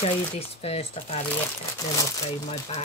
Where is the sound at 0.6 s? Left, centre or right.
Left.